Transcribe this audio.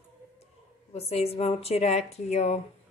Vocês vão tirar aqui, ó.